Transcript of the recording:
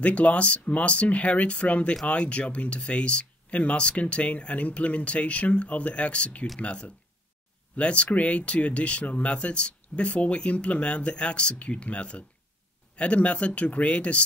The class must inherit from the iJob interface and must contain an implementation of the execute method. Let's create two additional methods before we implement the execute method. Add a method to create a